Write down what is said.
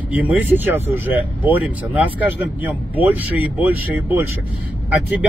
И мы сейчас уже боремся. Нас с каждым днем больше и больше и больше. От тебя.